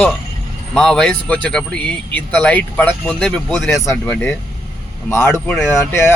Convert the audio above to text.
మా వయసుకు వచ్చేటప్పుడు ఇంత లైట్ పడక ముందే మేము బూదినేస్తాంటిమండి. ఆడుకునే అంటే.